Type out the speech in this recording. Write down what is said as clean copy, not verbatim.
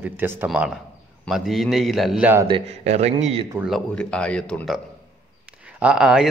വ്യത്യസ്തമാണ്. മദീനയിലല്ലാതെ ഇറങ്ങിയിട്ടുള്ള ഒരു ആയത്തുണ്ട്. ആ ആയത്ത്.